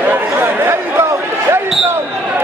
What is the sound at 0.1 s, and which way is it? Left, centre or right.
Chatter, right.